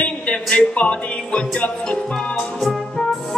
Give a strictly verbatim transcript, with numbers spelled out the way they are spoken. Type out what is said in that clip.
Seemed everybody would just respond.